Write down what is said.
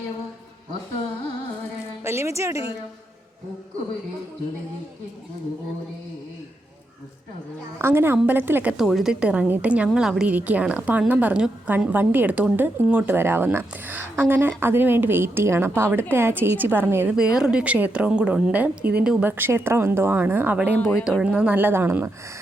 വല്യമ്മച്ചി അവിടെ ഇരി. അങ്ങനെ അമ്പലത്തിലൊക്കെ തൊഴുതിട്ടിറങ്ങിയിട്ട് ഞങ്ങൾ അവിടെ ഇരിക്കുകയാണ്. അപ്പോൾ അണ്ണൻ പറഞ്ഞു വണ്ടി എടുത്തുകൊണ്ട് ഇങ്ങോട്ട് വരാമെന്ന്. അങ്ങനെ അതിനു വേണ്ടി വെയിറ്റ് ചെയ്യുകയാണ്. അപ്പോൾ അവിടുത്തെ ആ ചേച്ചി പറഞ്ഞത് വേറൊരു ക്ഷേത്രവും കൂടെ ഉണ്ട്, ഇതിന്റെ ഉപക്ഷേത്രം എന്തോ ആണ്, അവിടെയും പോയി തൊഴുന്നത് നല്ലതാണെന്ന്.